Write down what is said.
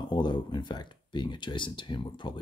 Although, in fact, being adjacent to him would probably